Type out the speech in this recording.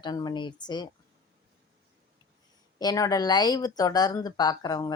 Attend பண்ணிடுச்சு. என்னோடய live தொடர்ந்து பார்க்குறவங்க.